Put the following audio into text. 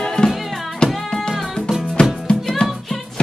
Here I am. You can't.